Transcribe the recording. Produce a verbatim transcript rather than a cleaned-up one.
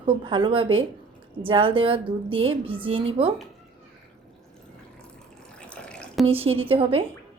খুব ভালোভাবে জাল দেওয়া দুধ দিয়ে ভিজিয়ে নিব, মিশিয়ে দিতে হবে।